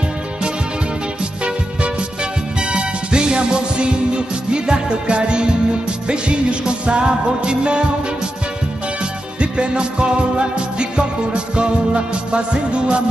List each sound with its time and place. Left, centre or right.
1.4 s music: right
9.4 s music: right